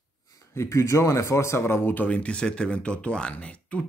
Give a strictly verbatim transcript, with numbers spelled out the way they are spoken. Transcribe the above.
Il più giovane forse avrà avuto ventisette ventotto anni. Tutti